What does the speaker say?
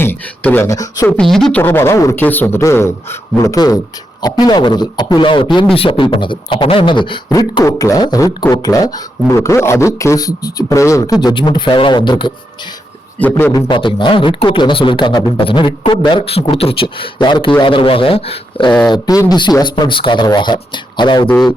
தெரியாதுங்க. ஸோ இப்போ இது தொடர்பாக தான் ஒரு கேஸ் வந்துட்டு உங்களுக்கு அப்பீலா வருது. அப்பீலா டிஎன்பிஎஸ்சி அப்பீல் பண்ணது. அப்பனா என்னது, ரிட் கோர்ட்ல உங்களுக்கு அது கேஸ் ப்ரேயருக்கு ஜட்ஜ்மெண்ட் ஃபேவரா வந்திருக்கு. எப்படி அப்படின்னு பார்த்தீங்கன்னா, ரிட் கோர்ட்ல என்ன சொல்லியிருக்காங்க அப்படின்னு பார்த்தீங்கன்னா, writ court direction கொடுத்துருச்சு. யாருக்கு ஆதரவாக? டிஎன்பிஎஸ்சி ஆஸ்பிரண்ட்ஸ்க்கு ஆதரவாக. அதாவது